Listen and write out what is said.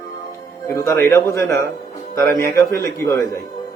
কিন্তু তারা এটা বোঝে না তারা আমি একা ফেলে কিভাবে যাই।